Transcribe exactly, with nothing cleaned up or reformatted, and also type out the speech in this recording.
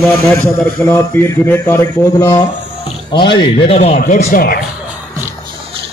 नायब सदर क्लब पीर जुनेद तारिक बोदला। आए जिंदाबाद, गुड स्टार्ट।